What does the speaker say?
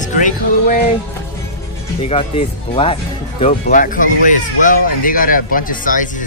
Gray colorway. They got this black, dope black colorway as well, and they got a bunch of sizes.